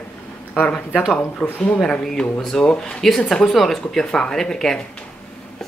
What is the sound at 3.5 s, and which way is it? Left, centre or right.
Speech, centre.